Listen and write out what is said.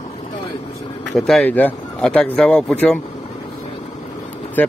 Питають, да? А так здавав по чому? Це